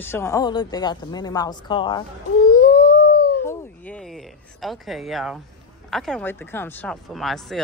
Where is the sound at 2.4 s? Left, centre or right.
Left.